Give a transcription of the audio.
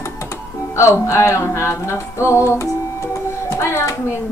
Oh, I don't have enough gold. Bye now, come in.